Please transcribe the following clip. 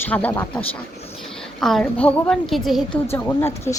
সাদা বাতাসা। আর ভগবানকে যেহেতু জগন্নাথকে।